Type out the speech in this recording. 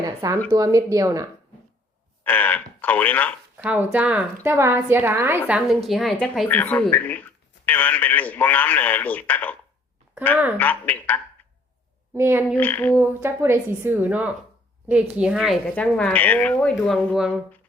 น่ะสามตัวเม็ดเดียวน่ะ เออ เข้าเลยเนาะ เข้าจ้า แต่ว่าเสียดาย 31 ขี้ฮ้าย จักไผสิซื้อ มันเป็นเลขบ่งามน่ะ เลขตัดออก ค่ะ เนาะ เลขตัด แม่นอยู่ปู่ จักผู้ใดสิซื้อเนาะ เลขขี้ฮ้ายก็จังว่า แม่น โอ้ย ดวง ดวง